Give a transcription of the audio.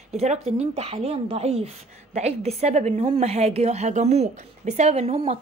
لدرجة ان انت حاليا ضعيف، ضعيف بسبب ان هم هاجموك، بسبب ان هم.